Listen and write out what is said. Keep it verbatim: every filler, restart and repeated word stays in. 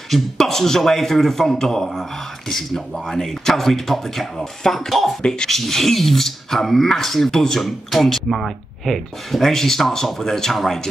She bustles away through the front door. Oh, this is not what I need. Tells me to pop the kettle on. Fuck off, bitch. She heaves her massive bosom onto my head. Then she starts off with her tirade.